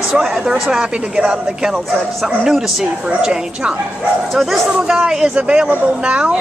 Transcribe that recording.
So they're so happy to get out of the kennels. That's something new to see for a change, huh? So this little guy is available now.